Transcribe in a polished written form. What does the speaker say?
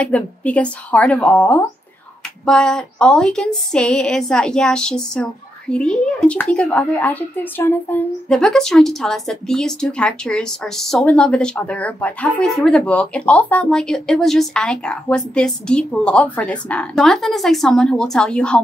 Like the biggest heart of all. But all he can say is that, yeah, she's so pretty. Can't you think of other adjectives, Jonathan? The book is trying to tell us that these two characters are so in love with each other, but halfway through the book, it all felt like it was just Annika who has this deep love for this man. Jonathan is like someone who will tell you how